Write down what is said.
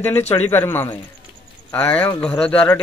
ଦିନ ଚଳିପାରିମୁ ଆମେ ଆଜ୍ଞା ଘର ଦ୍ୱାର।